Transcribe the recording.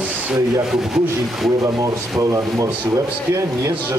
Jakub Guzik, Łeba Mors Poland Morsy Łebskie, niezrzeszony.